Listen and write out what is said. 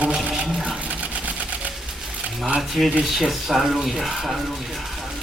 보고 싶으십니까? 마틸드 씨의 살롱이다.